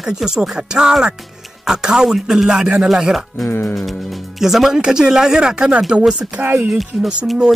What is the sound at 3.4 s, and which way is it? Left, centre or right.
Speech, left.